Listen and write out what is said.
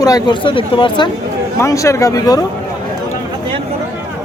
ক্রয় করছে, দেখতে পাচ্ছেন মাংসের গাভী গরু।